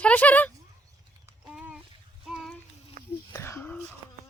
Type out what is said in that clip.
সরো সরো।